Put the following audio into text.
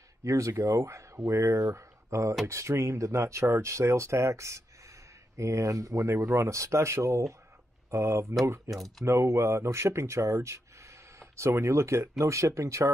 Years ago, where Xtreme did not charge sales tax, and when they would run a special of no shipping charge. So when you look at no shipping charge,